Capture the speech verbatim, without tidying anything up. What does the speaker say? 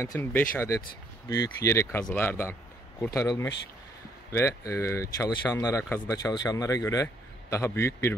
Kentin beş adet büyük yeri kazılardan kurtarılmış ve çalışanlara, kazıda çalışanlara göre daha büyük bir